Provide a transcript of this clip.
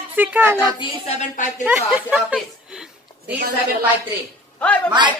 Si Carla. Ito, D753 to, si office. D753. Mark.